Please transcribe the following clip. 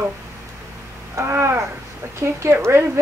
Ah, I can't get rid of it.